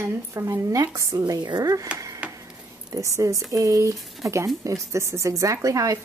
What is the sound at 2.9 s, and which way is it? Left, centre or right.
Speech, right.